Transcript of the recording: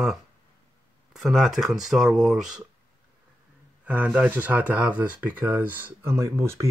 A fanatic on Star Wars, and I just had to have this because, unlike most people,